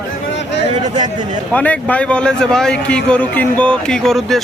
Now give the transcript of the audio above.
অনেক ভাই বলে যে ভাই কি গরু কিনবো, কি গরু দিয়ে।